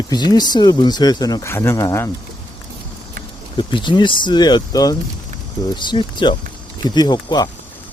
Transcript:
비즈니스 문서에서는 가능한 그 비즈니스의 어떤 그 실적, 기대 효과.